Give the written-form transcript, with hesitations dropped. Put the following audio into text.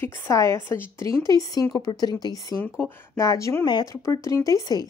Fixar essa de 35 por 35 na de 1 metro por 36.